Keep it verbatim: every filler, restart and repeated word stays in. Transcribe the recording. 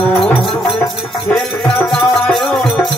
मोहन खेल कमायो।